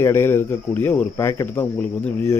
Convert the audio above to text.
இடையில இருக்கக்கூடிய ஒரு பேக்கெட் தான் உங்களுக்கு வந்து விநியோகிக்க.